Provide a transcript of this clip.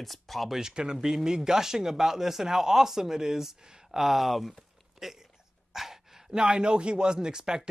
It's probably just going to be me gushing about this and how awesome it is. Now, I know he wasn't expecting